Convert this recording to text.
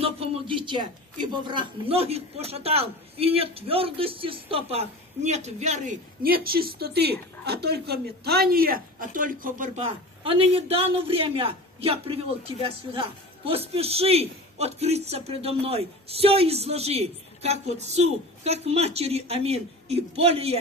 Но помогите, ибо враг многих пошатал, и нет твердости в стопах, нет веры, нет чистоты, а только метание, а только борьба. А ныне дано время, я привел тебя сюда. Поспеши открыться предо мной, все изложи, как отцу, как матери, аминь, и более.